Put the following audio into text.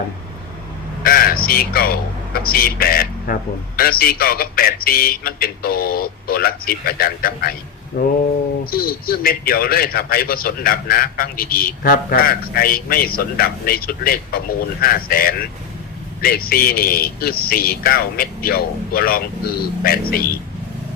49 กับ 48 ครับผม 49 กับ 84 มันเป็นตัวหลักสิบ อาจารย์จับให้ โอ้ คือเม็ดเดียวเลย ถ้าไผบ่สนดับนะ ฟังดีๆ ครับ ครับ ถ้าใครไม่สนดับในชุดเลขประมูล 500,000 เลข 4 นี่คือ 49 เม็ดเดียว ตัวรองคือ 84